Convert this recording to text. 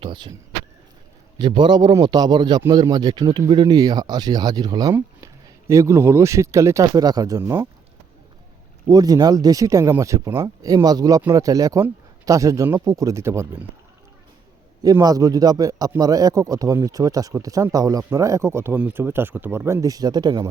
আছেন। যে বরাবর মতো আবার যে আপনাদের মাঝে একটি নতুন ভিডিও নিয়ে আসি হাজির হলাম। এগুলো হলো শীতকালে চাপে রাখার জন্য অরিজিনাল দেশি ট্যাংরা মাছের পোনা। এই মাছগুলো আপনারা চাইলে এখন চাষের জন্য পুকুরে দিতে পারবেন। এই মাছগুলো যদি আপনারা একক অথবা মিক্সভাবে চাষ করতে চান, তাহলে আপনারা একক অথবা মিক্সভাবে চাষ করতে পারবেন দেশি জাতের ট্যাংরা মাছ।